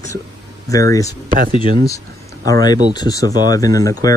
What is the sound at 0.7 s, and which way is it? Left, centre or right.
Speech, centre.